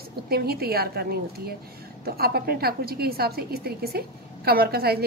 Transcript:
उतने में ही तैयार करनी होती है। तो आप अपने ठाकुर जी के हिसाब से इस तरीके से कमर का साइज।